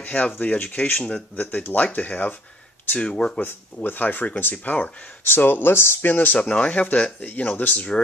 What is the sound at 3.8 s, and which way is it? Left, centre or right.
Speech, left.